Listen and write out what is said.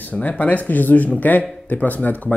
Né? Parece que Jesus não quer ter proximidade com